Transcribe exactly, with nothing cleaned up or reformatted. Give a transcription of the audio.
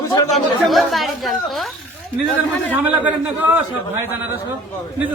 বাড়ি যান তো। নিজেদের মধ্যে ঝামেলা করেন না গো, সব ভাই জানারা সব।